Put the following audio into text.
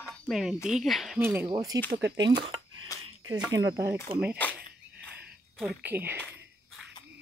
Me bendiga mi negocito que tengo, que es que nos da de comer, porque.